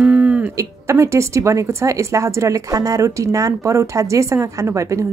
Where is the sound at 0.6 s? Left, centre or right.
Right.